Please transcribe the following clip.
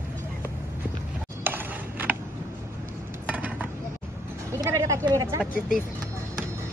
कितना ब्रेड का पैक किया? 25-30।